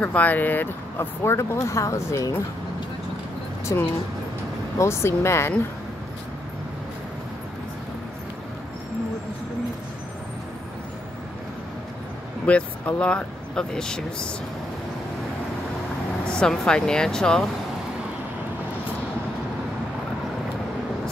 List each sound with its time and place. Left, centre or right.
0.0 s speech: centre; by 2.2 s left
3.7 s speech: left
12.4 s speech: centre
16.3 s speech: centre